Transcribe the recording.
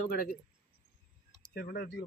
கிடக்கு. சரி, கொண்டா.